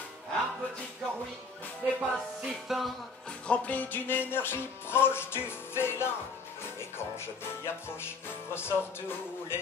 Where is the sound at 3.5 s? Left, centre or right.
Centre.